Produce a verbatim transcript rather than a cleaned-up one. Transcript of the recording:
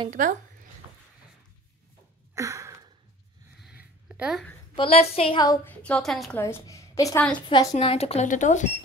Ring the bell. There. But let's see how floor ten is closed. This time it's press nine to close the doors.